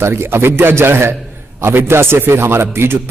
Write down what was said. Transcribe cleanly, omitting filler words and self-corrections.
कि अविद्या जड़ है, अविद्या से फिर हमारा बीज।